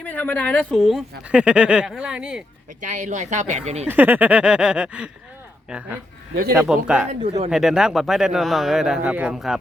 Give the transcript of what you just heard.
ไม่ธรรมดานะสูง แต่ข้างล่างนี่ ไปใจ128อยู่นี่ นะครับ เดี๋ยวจะ ครับผมกะ ให้อยู่โดน ให้เดินทางปลอดภัยได้น้องๆเอ้ยนะครับผมครับ